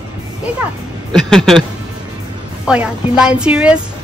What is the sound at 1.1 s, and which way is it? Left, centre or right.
Speech, centre.